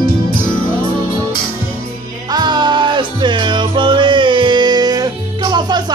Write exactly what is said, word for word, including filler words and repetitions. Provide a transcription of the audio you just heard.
I still believe。今日分手。